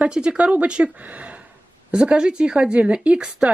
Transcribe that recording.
Хотите коробочек, закажите их отдельно. И, кстати,